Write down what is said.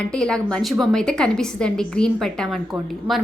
అంటే ఇలాగ మనిషి బొమ్మ అయితే కనిపిస్తుందండి. గ్రీన్ పెట్టామనుకోండి. మనం.